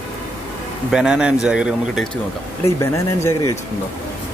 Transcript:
Banana and jaggery നമുക്ക് taste ചെയ്ത് നോക്കാം. എടാ, ഈ banana and jaggery കഴിച്ചിട്ടുണ്ടോ?